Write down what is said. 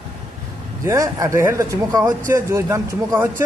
যে একটা হেলটা চুমু খাওয়া হচ্ছে, জোস ধান চুমু খাওয়া হচ্ছে।